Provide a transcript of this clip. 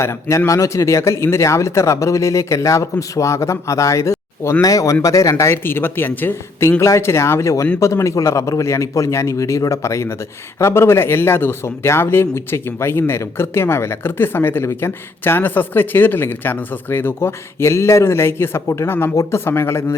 ഞാൻ മനോജ് നെടിയാക്കൽ. ഇന്ന് രാവിലത്തെ റബ്ബർ വിലയിലേക്ക് എല്ലാവർക്കും സ്വാഗതം. അതായത് 1/9/2025 തിങ്കളാഴ്ച രാവിലെ 9 മണിക്കുള്ള റബ്ബർ വിലയാണ് ഇപ്പോൾ ഞാൻ ഈ വീഡിയോയിലൂടെ പറയുന്നത്. റബ്ബർ വില എല്ലാ ദിവസവും രാവിലെയും ഉച്ചയ്ക്കും വൈകുന്നേരം കൃത്യമായ വില കൃത്യസമയത്ത് ലഭിക്കാൻ ചാനൽ സബ്സ്ക്രൈബ് ചെയ്തിട്ടില്ലെങ്കിൽ ചാനൽ സബ്സ്ക്രൈബ് ചെയ്ത് നോക്കുക. എല്ലാവരും ഒന്ന് ലൈക്ക് ചെയ്ത് സപ്പോർട്ട് ചെയ്യണം. നമുക്ക് ഒട്ടും സമയം കളയുന്ന.